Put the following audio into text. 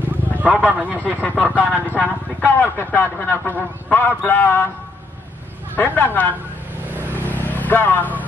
Coba menyisir sektor kanan di sana, dikawal ketat di sana punggung 14. Tendangan gawang.